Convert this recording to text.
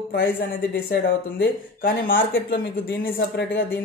Price అనేది decide అవుతుంది. కానీ మార్కెట్లో మీకు దీన్ని సపరేట్గా దీన్ని